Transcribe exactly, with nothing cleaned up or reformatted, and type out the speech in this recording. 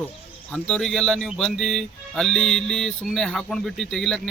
ಅಂಥವ್ರಿಗೆಲ್ಲ ನೀವು ಬಂದು ಅಲ್ಲಿ ಇಲ್ಲಿ ಸುಮ್ಮನೆ ಹಾಕೊಂಡು ಬಿಟ್ಟು ತೆಗಿಲಕ್ಕೆ.